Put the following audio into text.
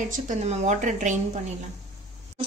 இப்போ நம்ம வாட்டரை ட்ரைன் பண்ணிடலாம்.